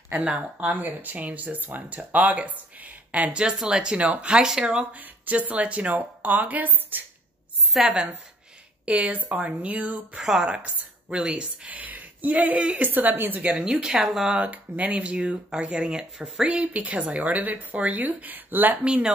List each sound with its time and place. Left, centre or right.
0.1 s speech: right
4.9 s speech: right
7.8 s speech: right
10.1 s speech: centre
11.7 s speech: right
12.8 s speech: right
13.4 s speech: right
13.7 s speech: centre
14.4 s speech: right